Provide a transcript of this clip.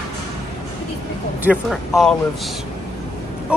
Different olives.